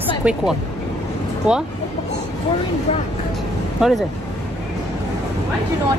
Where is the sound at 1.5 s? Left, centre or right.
Centre.